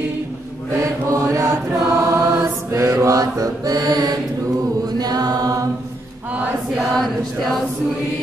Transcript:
Pe horea tras pe roată pentru neam, azi iarăși te-au suit.